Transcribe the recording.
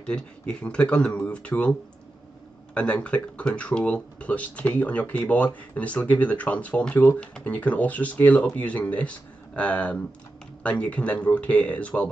You can click on the move tool and then click Control plus T on your keyboard, and this will give you the transform tool, and you can also scale it up using this, and you can then rotate it as well.